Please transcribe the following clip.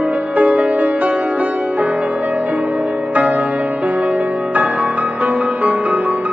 (no speech)